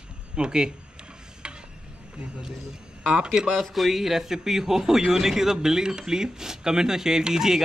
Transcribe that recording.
Okay, देखो देखो, आपके पास कोई रेसिपी हो यूनिक तो प्लीज़ कमेंट में शेयर कीजिएगा।